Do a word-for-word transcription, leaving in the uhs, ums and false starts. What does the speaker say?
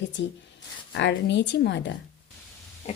রেখেছি আর নিয়েছি ময়দা।